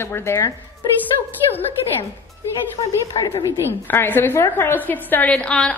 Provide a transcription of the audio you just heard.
That we're there, but he's so cute. Look at him. I just want to be a part of everything. All right, so before Carlos gets started on